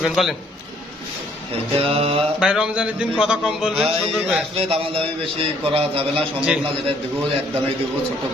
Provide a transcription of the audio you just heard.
বলেন। এটা ভাই, রমজানের দিন কথা কম বলবেন, সুন্দর করে। আসলে দামাদামি বেশি করা যাবে না, সম্ভব না। যেটা দেবো এক দামে দেবো, ছোট।